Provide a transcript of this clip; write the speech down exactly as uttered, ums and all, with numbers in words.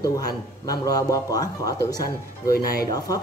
Tu hành, mong ra bo quả khỏi tử sanh. Người này đã phát.